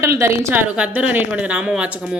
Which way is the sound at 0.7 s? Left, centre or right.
Centre.